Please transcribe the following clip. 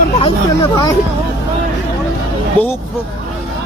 বহু।